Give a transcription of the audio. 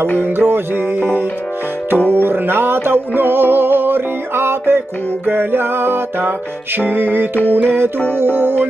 Îngrozit. Turnat au norii ape cu găleata și tunetul.